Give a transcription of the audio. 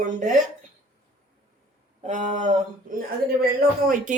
ഉണ്ട്. അതിന്റെ വെള്ളമൊക്കെ വറ്റി.